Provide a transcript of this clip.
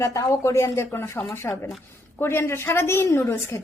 তাও কোরিয়ানদের কোনো সমস্যা হবে না। কোরিয়ানরা সারাদিন নুডলস খেতে।